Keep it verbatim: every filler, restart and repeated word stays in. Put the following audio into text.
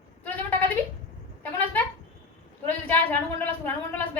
তোরা যেমন টাকা দিবি তেমন আসবে। তোরা যদি চাস রানু মণ্ডল আসবে, রানু মণ্ডল আসবে।